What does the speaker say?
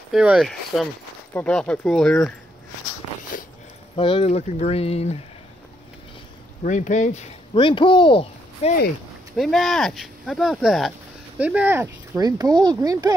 Anyway, so I'm pumping off my pool here. Oh, they're looking green. Green paint, green pool. Hey, they match. How about that? They match. Green pool, green paint.